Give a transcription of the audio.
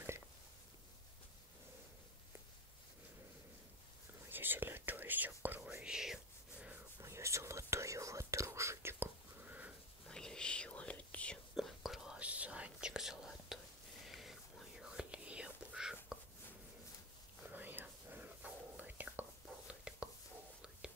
Мое золотое сокровище, мою золотую ватрушечку, мою елочку, мой круассанчик золотой, мой хлебушек, моя булочка, булочка, булочка.